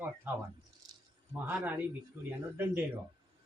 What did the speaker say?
58 મહારાણી વિક્ટોરિયાનો ઢંઢેરો.